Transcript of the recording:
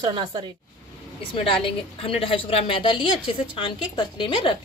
दूसरा नाश्ता रेडी। इसमें डालेंगे, हमने 250 ग्राम मैदा लिया, अच्छे से छान के एक तसले में रख।